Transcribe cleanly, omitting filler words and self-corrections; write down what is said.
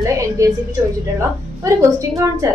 NTSCക്ക് ചോദിച്ചിട്ടുള്ള ഒരു ക്വസ്റ്റ്യൻ കാണിച്ചു.